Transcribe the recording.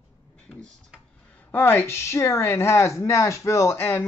Paste. All right, Sharon has Nashville and